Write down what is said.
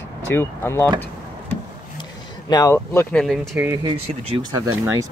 Two, unlocked. Now, looking in the interior here, you see the Jukes have that nice